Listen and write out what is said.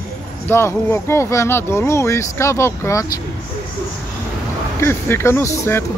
Da rua Governador Luiz Cavalcante, que fica no centro.